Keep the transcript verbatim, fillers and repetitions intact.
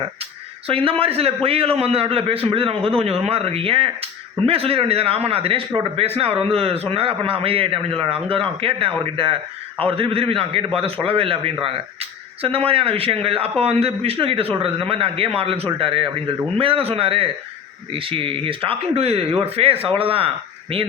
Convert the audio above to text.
So இந்த மாதிரி சில பொய்களும் வந்து நடுவில் பேசும்பொழுது நமக்கு வந்து கொஞ்சம் ஒரு மாதிரி இருக்குது. ஏன் உண்மையாக சொல்லிட வேண்டியது? ஆமாம், நான் தினேஷ் ப்ரோட்ட பேசினேன், அவர் வந்து சொன்னார், அப்போ நான் அமைதியாயிட்டேன் அப்படின்னு சொல்லுவாங்க. அங்கே நான் கேட்டேன் அவர்கிட்ட, அவர் திருப்பி திருப்பி நான் கேட்டு பார்த்தேன், சொல்லவே இல்லை அப்படின்றாங்க. ஸோ இந்த மாதிரியான விஷயங்கள். அப்போ வந்து விஷ்ணு கிட்ட சொல்கிறது, இந்த மாதிரி நான் கேம் ஆடலன்னு சொல்லிட்டாரு அப்படின்னு சொல்லிட்டு. உண்மையாக தானே சொன்னார். He is talking to your face, அவ்வளோதான். நீ.